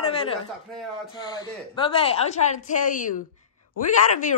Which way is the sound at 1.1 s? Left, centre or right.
Centre.